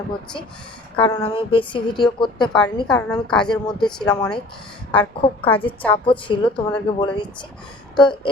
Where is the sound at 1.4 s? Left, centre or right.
Left.